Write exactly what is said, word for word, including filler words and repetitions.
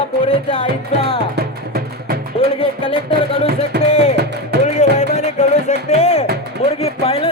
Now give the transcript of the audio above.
पोरीच्या आईचा. मुलगी कलेक्टर घडू शकते, मुलगी वैमानिक घडू शकते, मुलगी पायलट.